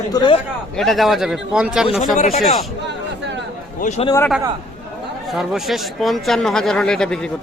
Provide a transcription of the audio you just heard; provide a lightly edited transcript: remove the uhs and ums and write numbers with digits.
এটা দেওয়া যাবে 55 সর্বশেষ। ওই শনিবারে টাকা। সর্বশেষ 55,000 হলে এটা বিক্রি করতে।